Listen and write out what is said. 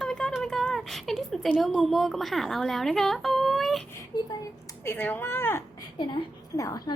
Oh my god, oh my god ในที่สุดเจโนมูโมก็มาหาเราแล้วนะคะ โอ้ยดีใจดีใจมากๆอะเดี๋ยวนะ เดี๋ยวเรา